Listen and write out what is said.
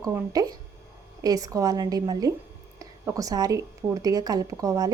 ఉంటే వేసుకోవాలండి. మళ్ళీ ఒకసారి పూర్తిగా కలుపుకోవాలి.